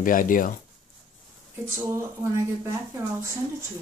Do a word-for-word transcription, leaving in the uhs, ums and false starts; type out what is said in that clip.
Be ideal. It's all, when I get back there, I'll send it to you.